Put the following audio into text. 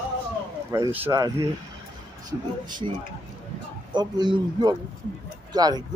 Right inside here. See, up in New York, you got it.